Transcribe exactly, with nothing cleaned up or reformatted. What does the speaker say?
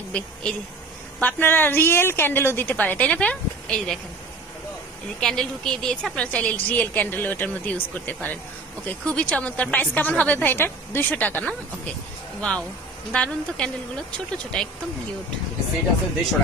এই যে, বা আপনারা রিয়েল ক্যান্ডেলও দিতে পারে, তাই না ভাইয়া? এই যে দেখেন, এই যে ক্যান্ডেল ঢুকিয়ে দিয়েছে, আপনারা চাইলে রিয়েল ক্যান্ডেল ওটার মধ্যে ইউজ করতে পারেন। ওকে, খুবই চমৎকার। প্রাইস কেমন হবে ভাই এটার? দুইশো টাকা না? ওকে, ওয়াও, দারুণ তো ক্যান্ডেলগুলো, ছোট ছোট, একদম কিউট। সেট আছে দেড়শো।